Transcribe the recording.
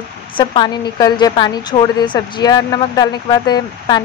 सब पानी निकल जाए, पानी छोड़ दे सब्जियाँ। नमक डालने के बाद पानी।